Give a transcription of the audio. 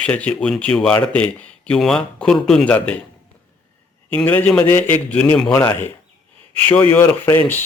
वृक्षाची उंची वाढते किंवा खुरटून जाते. इंग्रजीमध्ये एक जुनी म्हण आहे, "Show your friends.